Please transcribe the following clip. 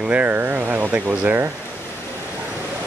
There, I don't think it was there.